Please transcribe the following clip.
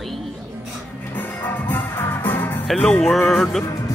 Hello world.